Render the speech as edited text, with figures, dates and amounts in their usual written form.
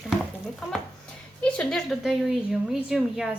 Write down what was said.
Кубиками. І сюди ж додаю ізюм. Ізюм я